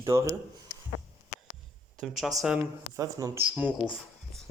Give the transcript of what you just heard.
Ghidory. Tymczasem wewnątrz murów.